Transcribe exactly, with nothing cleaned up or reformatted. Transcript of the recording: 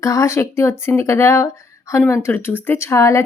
శక్తి వచ్చింది కదా. హనుమంతుడు చూస్తే చాలా.